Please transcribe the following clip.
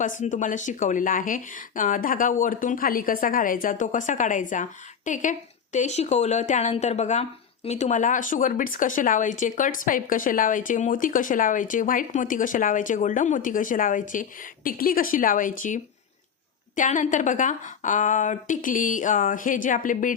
पासून तुम्हाला शिकवलेलं आहे. धागा वरतून खाली कसा घालायचा, तो कसा काढायचा, ठीक आहे, ते शिकवलं. त्यानंतर बघा, मी तुम्हाला शुगर बीट्स कसे लावायचे, कट्स पाईप कसे लावायचे, मोती कसे लावायचे, व्हाईट मोती कसे लावायचे, गोल्डन मोती कसे लावायचे, टिकली कशी लावायची. त्यानंतर बघा, टिकली, हे जे आपले बीट्स.